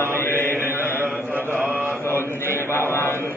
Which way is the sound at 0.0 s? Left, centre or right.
Left.